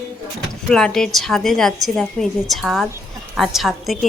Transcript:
ফ্ল্যাটের ছাদে যাচ্ছি, দেখো এই যে ছাদ, আর ছাদ থেকে।